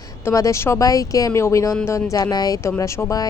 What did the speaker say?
তোমাদের সবাইকে আমি অভিনন্দন জানাই। তোমরা সবাই।